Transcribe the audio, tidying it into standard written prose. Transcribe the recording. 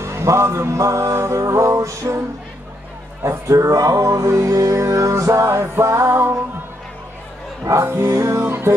Mother, Mother Ocean, after all the years I found occupation.